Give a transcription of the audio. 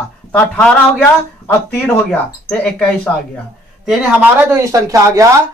तो 18 हो गया और 3 हो गया तो 21 आ गया। तो यानी हमारा जो ये संख्या आ गया।